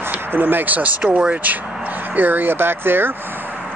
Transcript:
And it makes a storage area back there.